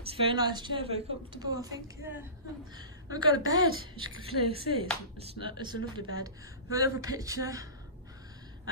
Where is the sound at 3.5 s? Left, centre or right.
Right.